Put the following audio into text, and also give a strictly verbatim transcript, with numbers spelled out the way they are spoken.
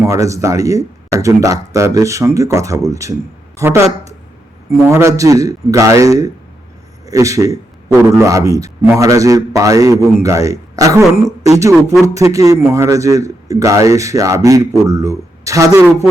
মহারাজ দাঁড়িয়ে একজন ডাক্তারের সঙ্গে কথা বলছেন। হঠাৎ মহারাজের গায়ে এসে পড়ল আবির, মহারাজের পায়ে এবং গায়ে। এখন এই যে ওপর থেকে মহারাজের গায়ে এসে আবির পড়ল, ছাদের ওপর।